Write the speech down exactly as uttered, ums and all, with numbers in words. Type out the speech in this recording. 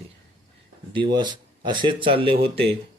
दिवस असेच चालले होते.